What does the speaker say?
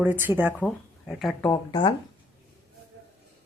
করেছি দেখো, এটা টক ডাল।